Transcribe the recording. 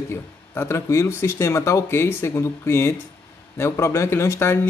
Aqui, ó. Tá tranquilo, o sistema tá ok, segundo o cliente, né? O problema é que ele não está